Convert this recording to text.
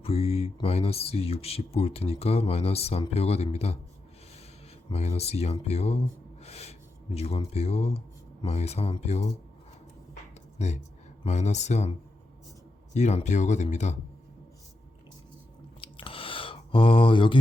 V 마이너스 60V니까 마이너스 암페어가 됩니다. 마이너스 2암페어, 6암페어, 마이너스 3암페어, 네, 마이너스 1암페어가 됩니다. 여기.